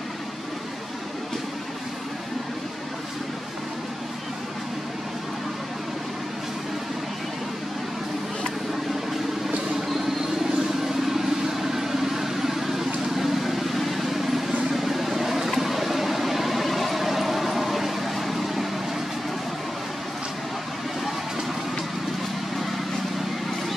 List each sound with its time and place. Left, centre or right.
10.8 s vehicle: centre